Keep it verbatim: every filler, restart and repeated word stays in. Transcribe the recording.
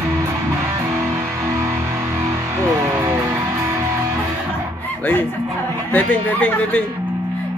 Oh. Lagi. Tapping, tapping, tapping.